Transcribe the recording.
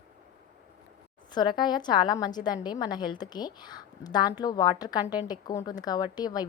సొరకాయ చాలా మంచిదండి మన హెల్త్కి. దాంట్లో వాటర్ కంటెంట్ ఎక్కువ ఉంటుంది కాబట్టి.